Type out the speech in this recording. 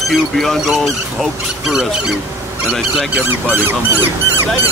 Beyond all hopes for rescue, and I thank everybody humbly.